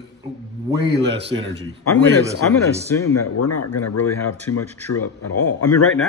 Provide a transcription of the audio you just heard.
Way less energy. I'm gonna assume that we're not gonna really have too much true up at all. I mean, right now.